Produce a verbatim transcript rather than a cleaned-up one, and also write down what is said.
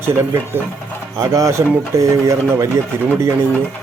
ചിലമ്പിട്ട് ആകാശം മുട്ടേ ഉയർന്ന വലിയ തിരുമുടിയണിഞ്ഞ്.